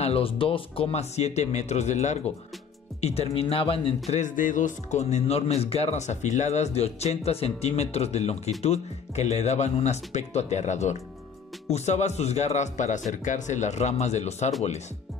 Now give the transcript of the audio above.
A los 2,7 metros de largo y terminaban en tres dedos con enormes garras afiladas de 80 centímetros de longitud que le daban un aspecto aterrador. Usaba sus garras para acercarse a las ramas de los árboles.